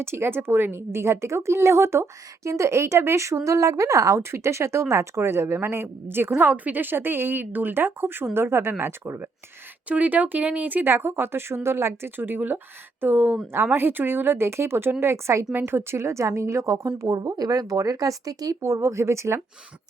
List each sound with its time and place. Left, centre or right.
0.0 s a woman's voice: right